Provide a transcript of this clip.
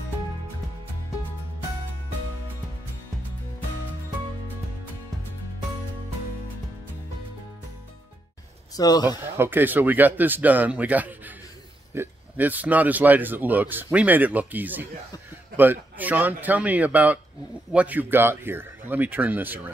So, okay, so we got this done. We got it. It's not as light as it looks. We made it look easy. But Sean, tell me about what you've got here. Let me turn this around.